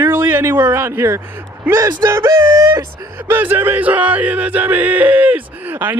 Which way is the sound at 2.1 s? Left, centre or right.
Right.